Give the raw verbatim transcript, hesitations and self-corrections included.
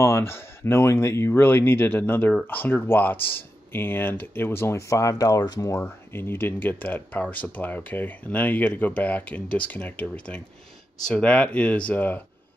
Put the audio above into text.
On knowing that you really needed another hundred watts and it was only five dollars more and you didn't get that power supply, okay? And now you gotta go back and disconnect everything. So that is uh,